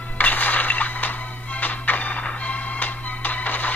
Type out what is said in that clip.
(no speech)